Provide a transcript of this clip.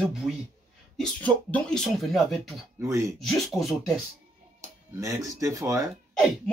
Bouillie. Donc ils sont venus avec tout. Oui. Jusqu'aux hôtesses. Mec, c'était fort, hein? Hey,